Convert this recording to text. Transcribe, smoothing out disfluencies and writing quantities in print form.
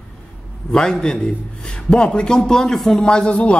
Vai entender. Bom, apliquei um plano de fundo mais azulado.